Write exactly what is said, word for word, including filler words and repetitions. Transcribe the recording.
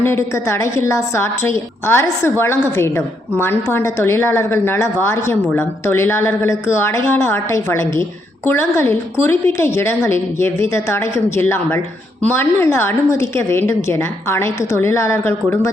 மண்ணெடுக்க தடையில்லா சான்றை அரசு வழங்க வேண்டும். மண்பாண்ட தொழிலாளர்கள் நல வாரியம் மூலம் தொழிலாளர்களுக்கு அடையாள அட்டை வழங்கி குளங்களில் குறிப்பிட்ட இடங்களில் எவ்வித தடையும் இல்லாமல் மண் அள்ள அனுமதிக்க வேண்டும் என அனைத்து தொழிலாளர்கள் குடும்ப.